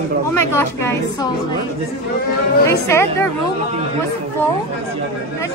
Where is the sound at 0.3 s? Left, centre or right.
Right.